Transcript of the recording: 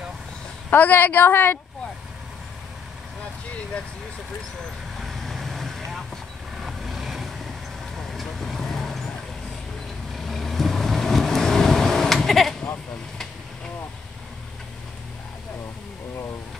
Okay, go ahead. It's not cheating, that's the use of resources. Yeah. Nothing. Oh. Oh.